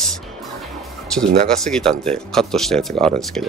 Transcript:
ちょっと長すぎたんでカットしたやつがあるんですけど。